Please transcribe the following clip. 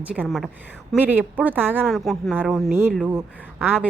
అనమాట. మీరు ఎప్పుడు తాగాలనుకుంటున్నారో నీళ్ళు ఆ.